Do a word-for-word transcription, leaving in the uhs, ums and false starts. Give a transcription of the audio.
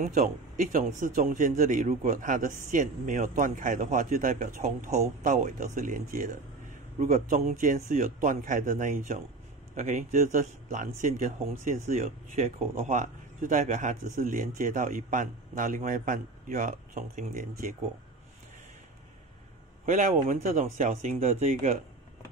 种，一种是中间这里，如果它的线没有断开的话，就代表从头到尾都是连接的；如果中间是有断开的那一种，OK，就是这蓝线跟红线是有缺口的话，就代表它只是连接到一半，那另外一半又要重新连接过。回来我们这种小型的这个。